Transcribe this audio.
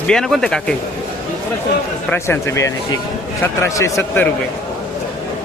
बियाणं कोणतं काके? प्रशांतचं बियाणं. ठीक, 1770 रुपये.